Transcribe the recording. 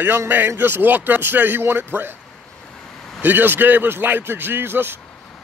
A young man just walked up and said he wanted prayer. He just gave his life to Jesus.